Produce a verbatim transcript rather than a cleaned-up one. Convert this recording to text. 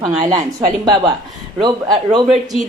Pangalan. So halimbawa, Rob, uh, Robert G.